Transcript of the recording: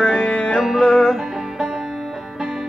Rambler.